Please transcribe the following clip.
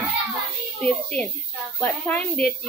15. What time did